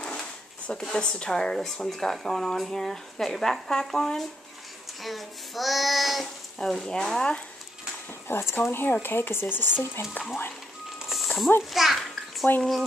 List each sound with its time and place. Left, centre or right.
0.0 s a sound: centre
0.7 s a child's voice: centre
6.7 s speech: centre
8.3 s speech: left
8.5 s speech: left
10.0 s speech: left
11.0 s a sound: centre
11.7 s bathtub: centre